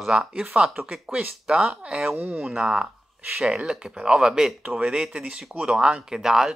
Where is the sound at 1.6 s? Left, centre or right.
Right.